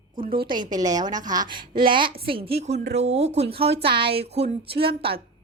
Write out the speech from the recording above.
คุณรู้ตัวเองไปแล้วนะคะ และสิ่งที่คุณรู้คุณเข้าใจ คุณเชื่อมต่อ